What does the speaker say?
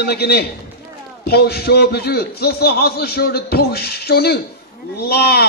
Mai kini, phao sho buyu, tsüsü hasü sho de phao sho nou la